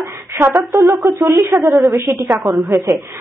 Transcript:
77,40,000-এরও বেশি টিকাকরণ হয়েছে।